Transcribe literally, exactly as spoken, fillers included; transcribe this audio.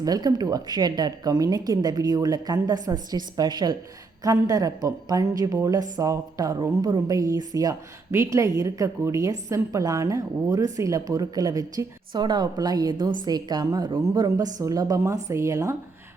Welcome to Akshaya dot com. இன்றைக்கி இந்த வீடியோவில் கந்த சஷ்டி ஸ்பெஷல் கந்தரப்பம் பஞ்சு போல் சாஃப்டாக ரொம்ப ரொம்ப ஈஸியாக வீட்டில் இருக்கக்கூடிய சிம்பிளான ஒரு சில பொருட்களை வச்சு சோடா உப்புலாம் எதுவும் சேர்க்காம ரொம்ப ரொம்ப சுலபமாக செய்யலாம்.